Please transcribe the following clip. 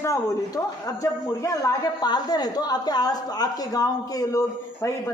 ना बोली तो अब जब मुर्गियां ला के पालते रहे तो आपके गांव के लोग भाई।